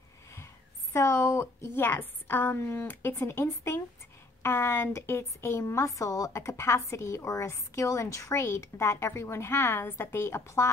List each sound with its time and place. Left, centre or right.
0.9 s a woman's voice: left